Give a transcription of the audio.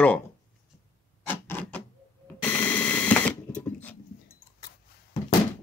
On.